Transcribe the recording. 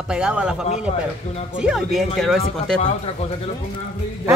Pegado a la familia, pero sí, hoy bien, quiero ver si contesta. Otra cosa que lo pongan a freír.